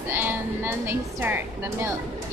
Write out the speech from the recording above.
And then they start the milk.